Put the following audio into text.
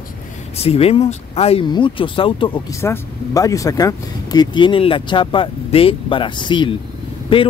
Si vemos, hay muchos autos, o quizás varios acá, que tienen la chapa de Brasil. Pero